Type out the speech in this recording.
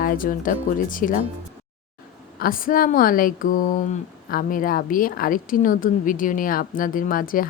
আয়োজনটা করেছিলাম। আসসালামু আলাইকুম, আমি রাবি, আরেকটি নতুন ভিডিও নিয়ে আপনাদের মাঝে।